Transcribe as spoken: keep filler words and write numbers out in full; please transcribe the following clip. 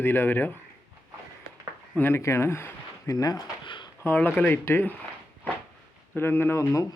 ഇതിലാണ് വരിക. അങ്ങനെയൊക്കെയാണ്. പിന്നെ ഹാളിലൊക്കെ ലൈറ്റ് ഇതിലങ്ങനെ വന്നു.